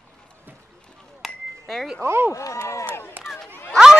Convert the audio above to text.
There you, oh. Oh,